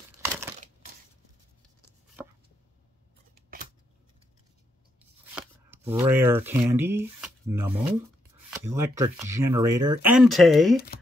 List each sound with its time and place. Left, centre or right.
0.2 s crumpling: centre
5.3 s speech: centre
9.7 s speech: right
10.0 s speech: centre